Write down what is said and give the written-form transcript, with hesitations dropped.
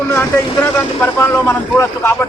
అంటే ఇందిరాగాంధీ పరిపాలనలో మనం చూడొచ్చు. కాబట్టి.